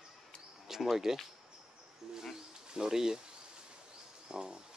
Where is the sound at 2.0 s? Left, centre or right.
Centre.